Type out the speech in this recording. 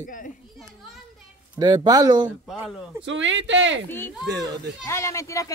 De palo. Del palo. ¡Subite! Sí. ¿De dónde? Ay, la mentira que